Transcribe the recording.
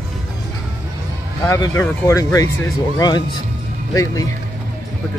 I haven't been recording races or runs lately, but the